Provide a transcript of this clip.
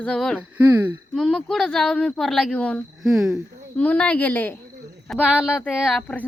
जवळ. मग मग कुठं जावं मी पोरला घेऊन? मग नाही गेले. बाळाला ते ऑपरेशन.